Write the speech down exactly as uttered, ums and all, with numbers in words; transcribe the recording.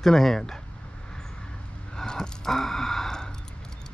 In a hand.